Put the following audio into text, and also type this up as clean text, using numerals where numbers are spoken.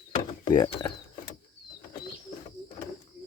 เนี่ย